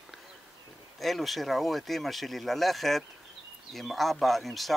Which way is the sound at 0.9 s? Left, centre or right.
Centre.